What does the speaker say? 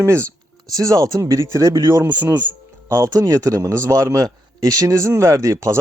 Siz altın biriktirebiliyor musunuz? Altın yatırımınız var mı? Eşinizin verdiği pazar